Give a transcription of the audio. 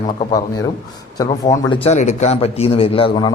കാര്യങ്ങളൊക്കെ പറഞ്ഞുതരും. ചിലപ്പോൾ ഫോൺ വിളിച്ചാൽ എടുക്കാൻ പറ്റിയെന്ന് വരില്ല, അതുകൊണ്ടാണ്.